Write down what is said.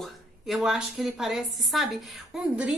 Eu acho que ele parece, sabe, um drink.